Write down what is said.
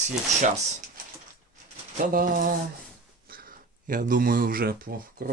Є час. Та-да! Я думаю, вже по.